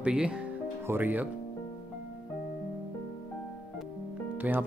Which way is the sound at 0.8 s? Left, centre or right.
Right.